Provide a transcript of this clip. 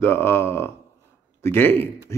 the game.